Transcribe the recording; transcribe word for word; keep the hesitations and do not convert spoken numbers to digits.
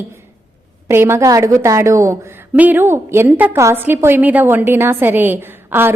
ప్రేమగా అడుగుతాడు. మీరు ఎంత కాస్ట్లీ పొయ్యి మీద వండినా సరే ఆ.